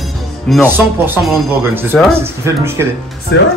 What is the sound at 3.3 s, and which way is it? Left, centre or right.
Speech, left.